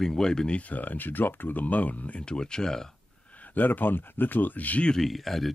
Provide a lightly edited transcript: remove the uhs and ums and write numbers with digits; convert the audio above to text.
Way beneath her, and she dropped with a moan into a chair. Thereupon little Giry added